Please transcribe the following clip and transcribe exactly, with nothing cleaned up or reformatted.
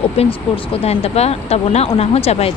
Open sports ᱠᱚ ᱛᱟᱦᱮᱱ ᱛᱟᱵᱚᱱᱟ, ᱚᱱᱟ ᱦᱚᱸ ᱪᱟᱵᱟᱭᱮᱫᱟ᱾